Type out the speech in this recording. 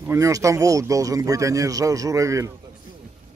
У него же там волк должен быть, а не журавель.